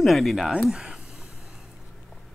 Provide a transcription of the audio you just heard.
99.